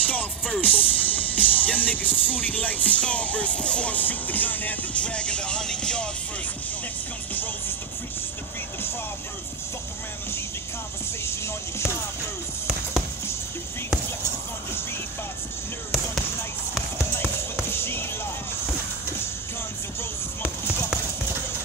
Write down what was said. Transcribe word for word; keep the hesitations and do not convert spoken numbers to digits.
Start first. Y'all niggas fruity like Starburst. Before I shoot the gun, had to drag it a hundred yards first. Next comes the roses, the preachers to read the proverbs. Fuck around and leave your conversation on your converse. Your reflexes on your Reeboks, nerves on your nights, nights with the G-Lock. Guns and roses, motherfucker.